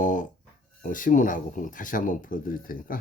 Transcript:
시문하고 다시 한번 보여드릴 테니까.